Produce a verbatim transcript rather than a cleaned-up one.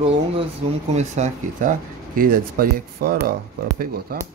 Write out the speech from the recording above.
Micro-ondas, vamos começar aqui, tá? Aqui, disparei aqui fora, ó. Agora pegou, tá?